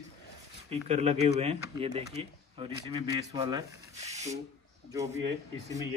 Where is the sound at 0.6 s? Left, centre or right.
Centre.